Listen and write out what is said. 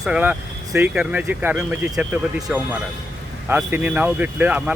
सगळा सही करण्याचे कारण म्हणजे छत्रपती शाहू महाराज. आज त्यांनी नाव घेतलं आम्हाला.